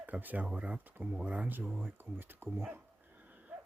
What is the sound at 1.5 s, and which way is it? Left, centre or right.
Speech, right.